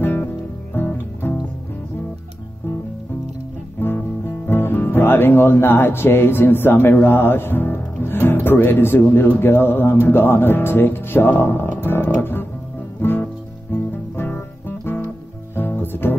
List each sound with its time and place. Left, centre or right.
0.0 s music: left
3.8 s guitar: left
4.5 s speech: left
13.0 s music: left